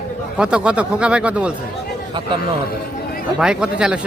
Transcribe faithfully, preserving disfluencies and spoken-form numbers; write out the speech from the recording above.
কত কত খোকা ভাই কত বলছে? সাতান্ন হাজার। ভাই কত চাইলো?